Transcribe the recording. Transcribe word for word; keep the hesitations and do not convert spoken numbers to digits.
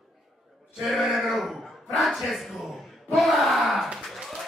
V červeném rohu Francesco Polák!